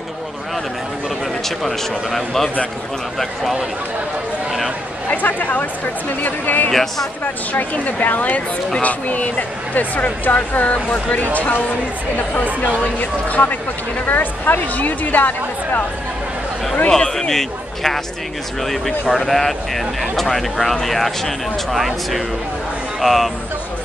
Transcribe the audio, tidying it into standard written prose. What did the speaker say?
The world around him and having a little bit of a chip on his shoulder. And I love that component, I love that quality, you know? I talked to Alex Kurtzman the other day, and he talked about striking the balance between the sort of darker, more gritty tones in the post-Nolan comic book universe. How did you do that in this film? Well, I mean, casting is really a big part of that, and trying to ground the action and trying to